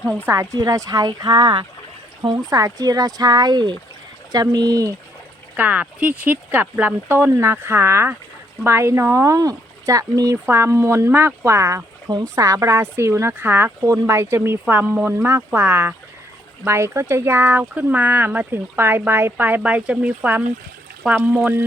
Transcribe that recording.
หงสาจีรชัยค่ะ หงสาจีรชัย จะมี กาบที่ชิดกับลำต้นนะคะ ใบน้องจะมีความมนมากกว่าหงสาบราซิลนะคะ โคนใบจะมีความมนมากกว่า ใบก็จะยาวขึ้นมามาถึงปลายใบ ปลายใบจะมีความมน